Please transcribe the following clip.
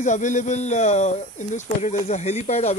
Is available in this project. There is a helipad.